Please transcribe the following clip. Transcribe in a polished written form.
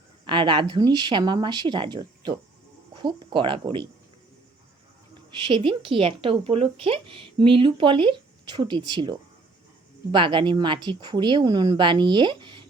আর রাঁধুনি শ্যামা মাসি রাজত্ব, খুব কড়াকড়ি। সেদিন কি একটা উপলক্ষে মিলু পলির ছুটি ছিল। বাগানে মাটি খুঁড়ে উনুন বানিয়ে।